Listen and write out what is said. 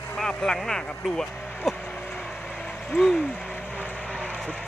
บ้าพลังมากครับดูอะโอ้ สุด